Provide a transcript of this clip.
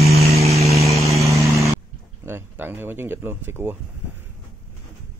Đây, tặng thêm cái trứng vịt luôn, xì cua.